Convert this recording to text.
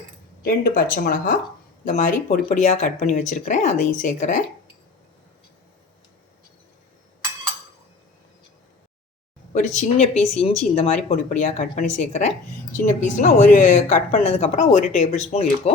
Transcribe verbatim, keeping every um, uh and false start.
ரெண்டு பச்சை மிளகா இந்த மாதிரி பொடி பொடியாக கட் பண்ணி வச்சுருக்கிறேன், அதையும் சேர்க்குறேன். ஒரு சின்ன பீஸ் இஞ்சி இந்த மாதிரி பொடி பொடியாக கட் பண்ணி சேர்க்குறேன். சின்ன பீஸ்னால் ஒரு கட் பண்ணதுக்கப்புறம் ஒரு டேபிள் ஸ்பூன் இருக்கும்.